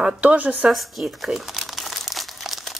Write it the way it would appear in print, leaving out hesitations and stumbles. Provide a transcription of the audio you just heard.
Тоже со скидкой.